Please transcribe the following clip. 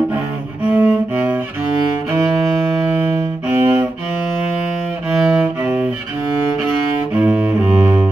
(no speech)